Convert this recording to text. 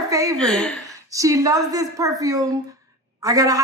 Favorite. She loves this perfume. I gotta